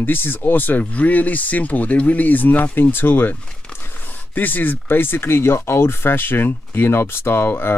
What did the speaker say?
This is also really simple. There really is nothing to it. This is basically your old-fashioned gearknob style